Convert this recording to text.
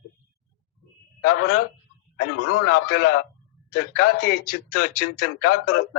का बरं? आणि म्हणून आपल्याला तर का ते चित्त चिंतन का करत नाही?